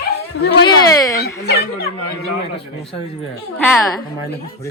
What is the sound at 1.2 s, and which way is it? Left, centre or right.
Dog, left.